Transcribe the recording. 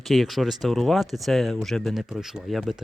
Якщо реставрувати, це вже би не пройшло. Я би